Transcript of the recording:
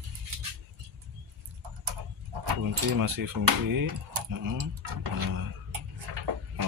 Kunci masih fungsi. Nah.